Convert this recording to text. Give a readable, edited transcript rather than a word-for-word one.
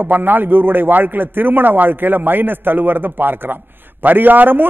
பண்ணால் இவருடைய வாழ்க்கையில திருமண வாழ்க்கையில மைனஸ் தழுவுறதை பார்க்கலாம். பரிகாரமும்.